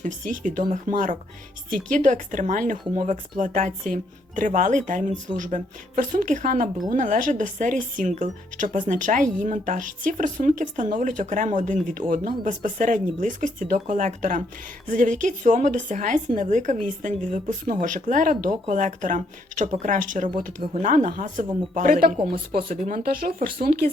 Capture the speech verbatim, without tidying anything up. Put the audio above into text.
Всіх відомих марок, стійкі до екстремальних умов експлуатації, тривалий термін служби. Форсунки Hanna Blue належать до серії Single, що позначає її монтаж. Ці форсунки встановлюють окремо один від одного в безпосередній близькості до колектора. Завдяки цьому досягається невелика відстань від випускного жиклера до колектора, що покращує роботу двигуна на газовому паливі. При такому способі монтажу форсунки